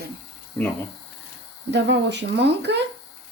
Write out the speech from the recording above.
No. Dawało się mąkę.